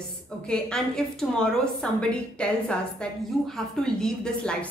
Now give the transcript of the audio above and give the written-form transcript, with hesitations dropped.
Okay, and if tomorrow somebody tells us that you have to leave this lifestyle,